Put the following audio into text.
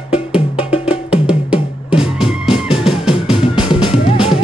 (no speech)